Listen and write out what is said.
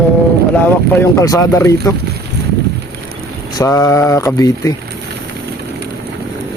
Malawak pa yung kalsada rito sa Cavite.